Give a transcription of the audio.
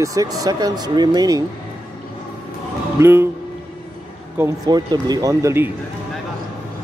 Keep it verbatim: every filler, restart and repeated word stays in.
Six seconds remaining. Blue comfortably on the lead.